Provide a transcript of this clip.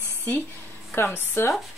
Ici, comme ça.